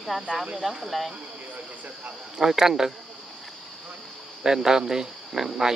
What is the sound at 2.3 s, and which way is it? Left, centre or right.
Speech, centre.